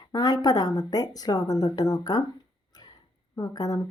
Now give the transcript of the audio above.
40-ാമത്തെ ശ്ലോകം തൊട്ട് നോക്കാം. നമുക്ക്.